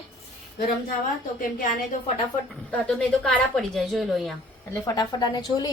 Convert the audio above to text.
ગરમ થવા, તો કેમ કે આને તો ફટાફટ તો નહીં તો કાળા પડી જાય, જોઈ લો અહીંયા. એટલે ફટાફટ આને છોલી.